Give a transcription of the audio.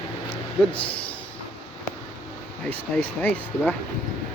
Goods. Nice, nice, nice, diba?